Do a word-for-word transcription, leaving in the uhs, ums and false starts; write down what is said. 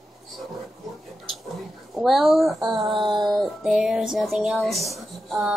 Well, uh, there's nothing else. Uh,